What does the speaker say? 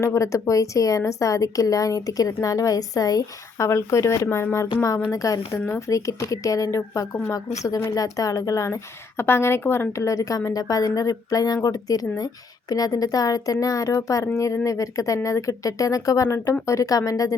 പുറത്ത് പോയി ചെയ്യാനോ സാധിക്കില്ല. അനിയത്തിക്ക് 24 വയസ്സായി. അവൾക്കൊരു വരുമാനമാർഗ്ഗമാവുമെന്ന് കരുതുന്നു. ഫ്രീ കിറ്റ് കിട്ടിയാൽ എന്റെ ഉപ്പാക്കും ഉമ്മാക്കും സുഖമില്ലാത്ത ആളുകളാണ്. അപ്പോൾ അങ്ങനെയൊക്കെ പറഞ്ഞിട്ടുള്ളൊരു കമൻറ്റ്. അപ്പോൾ അതിന്റെ റിപ്ലൈ ഞാൻ കൊടുത്തിരുന്നു. പിന്നെ അതിന്റെ താഴെ തന്നെ ആരോ പറഞ്ഞിരുന്നു ഇവർക്ക് തന്നെ അത് കിട്ടട്ടെ എന്നൊക്കെ പറഞ്ഞിട്ടും ഒരു കമൻറ്റ്.